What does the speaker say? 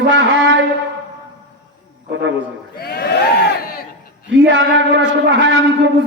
হয়? কথা বুঝে কি আগাগোড়া সোজা হয় আমি তো।